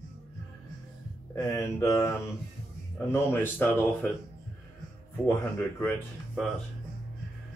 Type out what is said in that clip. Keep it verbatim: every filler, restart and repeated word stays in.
And um, I normally start off at four hundred grit, but